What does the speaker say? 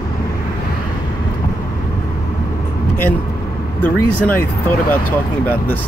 And the reason I thought about talking about this